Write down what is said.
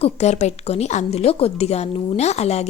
cooker పెట్టుకొని అందులో కొద్దిగా నూనె అలాగే